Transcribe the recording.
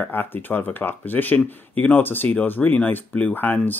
At the 12 o'clock position. You can also see those really nice blue hands.